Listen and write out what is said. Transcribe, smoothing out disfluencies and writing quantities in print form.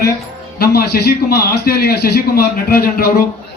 ನಮ್ಮ ಶಶಿಕುಮಾರ್, ಆಸ್ಟ್ರೇಲಿಯಾ ಶಶಿಕುಮಾರ್ ನಟರಾಜನ್ ರವರು.